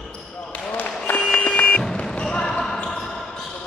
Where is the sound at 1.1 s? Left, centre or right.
Left.